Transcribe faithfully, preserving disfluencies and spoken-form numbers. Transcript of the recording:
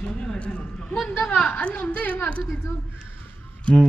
Mun danga an awm daih anga chuti chu.